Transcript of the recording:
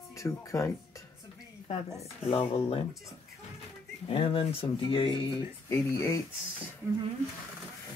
Two Kite. Fabric. Lava Lamp. And then some DA88s.